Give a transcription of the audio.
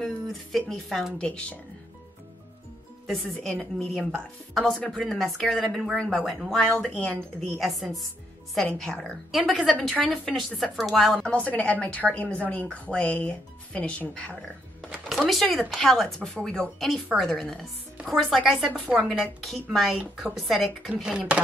Smooth Fit Me Foundation. This is in medium buff. I'm also gonna put in the mascara that I've been wearing by Wet n Wild and the Essence setting powder. And because I've been trying to finish this up for a while, I'm also gonna add my Tarte Amazonian Clay finishing powder. So let me show you the palettes before we go any further in this. Of course, like I said before, I'm gonna keep my Copacetic Companion palette.